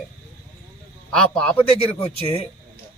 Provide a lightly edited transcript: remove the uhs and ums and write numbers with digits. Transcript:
ఆ పాప దగ్గరికి వచ్చి.